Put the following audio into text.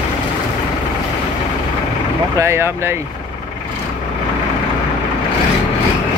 Móc đây ôm đi.